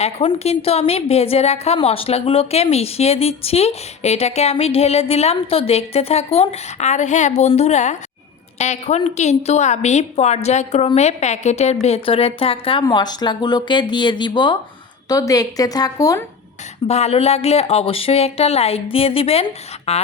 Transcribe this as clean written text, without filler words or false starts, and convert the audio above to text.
এখন কিন্তু আমি ভেজে রাখা মশলাগুলোকে মিশিয়ে দিচ্ছি। এটাকে আমি ঢেলে দিলাম। তো দেখতে থাকুন। আর হ্যাঁ বন্ধুরা, এখন কিন্তু আমি পর্যায়ক্রমে প্যাকেটের ভেতরে থাকা মশলাগুলোকে দিয়ে দিব। তো দেখতে থাকুন। ভালো লাগলে অবশ্যই একটা লাইক দিয়ে দিবেন। আর